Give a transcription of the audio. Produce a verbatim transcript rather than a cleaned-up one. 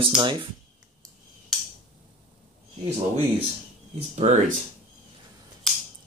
This knife. Jeez Louise, these birds.